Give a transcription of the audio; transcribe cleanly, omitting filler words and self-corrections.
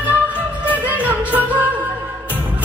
Hamjagwi nwng sogo.